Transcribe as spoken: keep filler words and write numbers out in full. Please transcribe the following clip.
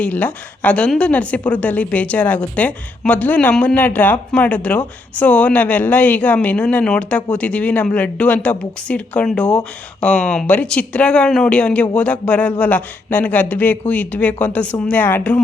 ಇಲ್ಲ. ಅದೊಂದು ನರಸೀಪುರದಲ್ಲಿ ಬೇಜಾರಾಗುತ್ತೆ. ಮೊದಲು ನಮ್ಮನ್ನು ಡ್ರಾಪ್ ಮಾಡಿದ್ರು. ಸೊ ನಾವೆಲ್ಲ ಈಗ ಮೆನುನ ನೋಡ್ತಾ ಕೂತಿದ್ದೀವಿ. ನಮ್ಮ ಲಡ್ಡು ಅಂತ ಬುಕ್ಸ್ ಇಟ್ಕೊಂಡು ಬರೀ ಚಿತ್ರಗಳು ನೋಡಿ ಅವನಿಗೆ ಓದೋಕ್ಕೆ ಬರಲ್ವಲ್ಲ, ನನಗೆ ಅದು ಬೇಕು ಇದು ಬೇಕು ಅಂತ ಸುಮ್ಮನೆ ಆರ್ಡ್ರು.